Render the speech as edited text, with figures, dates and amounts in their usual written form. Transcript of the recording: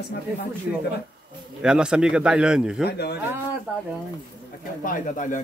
É a nossa amiga Dailane, viu? Ah, Dailane. Aqui é o pai da Dailane.